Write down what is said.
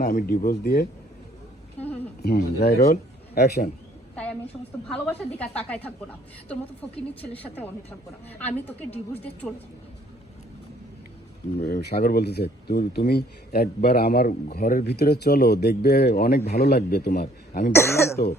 আমি ডিভোর্স দিয়ে। যাই, রোল, অ্যাকশন। তাই আমি এই সমস্ত ভালোবাসার দিকে আর তাকায় থাকবো না। তোর মতো ফকিনির ছেলের সাথেও আমি থাকবো না। আমি তোকে ডিভোর্স দিয়ে চলে যাবো। সাগর বলতেছে, তুমি একবার আমার ঘরের ভিতরে চলো, দেখবে অনেক ভালো লাগবে তোমার। আমি বললাম তো।